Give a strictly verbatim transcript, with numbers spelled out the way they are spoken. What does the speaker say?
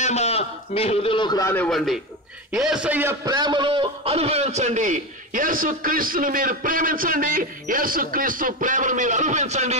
ప్రేమ మీ హృదయంలోకి రానివ్వండి. యేసయ్య ప్రేమను అనుభవించండి. యేసు క్రీస్తును మీరు ప్రేమించండి. యేసు క్రీస్తు ప్రేమను మీరు అనుభవించండి.